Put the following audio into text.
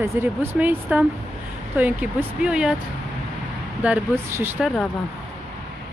Мунтазири бус меистам, то ин ки бус биёяд, дар бус шишта равам.